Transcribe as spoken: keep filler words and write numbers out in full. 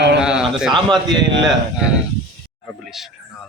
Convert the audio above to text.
அந்த சாமர்த்தியம் இல்ல. பிரபலேஸ்வரர்.